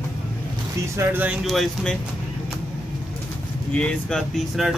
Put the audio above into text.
तीसरा डिज़ाइन जो है इसमें, ये इसका तीसरा।